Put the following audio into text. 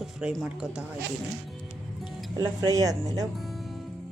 Fry ಮಾಡ್ಕೋತಾ ಇದ್ದೀನಿ. ಎಲ್ಲ ಫ್ರೈ ಆದಮೇಲೆ.